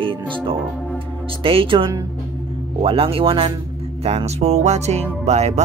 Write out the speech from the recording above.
Install. Stay tuned. Walang iwanan. Thanks for watching. Bye-bye.